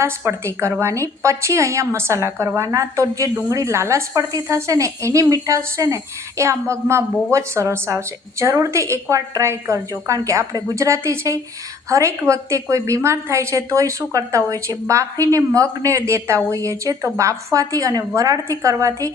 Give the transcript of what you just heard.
લાલાશ પડતી કરવાની, પછી અહીંયા મસાલા કરવાના. તો જે ડુંગળી લાલાશ પડતી થશે ને એની મીઠાશ છે ને એ આ મગમાં બહુ જ સરસ આવશે. જરૂરથી એકવાર ટ્રાય કરજો, કારણ કે આપણે ગુજરાતી છે, હરેક વખતે કોઈ બીમાર થાય છે તોય શું કરતા હોય છે, બાફીને મગને દેતા હોઈએ છીએ. તો બાફવાથી અને વરાળથી કરવાથી.